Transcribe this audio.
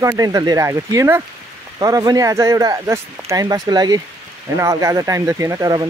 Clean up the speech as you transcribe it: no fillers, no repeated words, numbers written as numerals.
Content त लिएर आएको थिएन, तर पनि आज एउटा जस्ट टाइम पासको लागि होइन, हल्का आज टाइम त थिएन, तर पनि।